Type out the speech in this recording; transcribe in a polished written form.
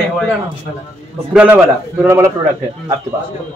तो पुराना वाला प्रोडक्ट है आपके पास।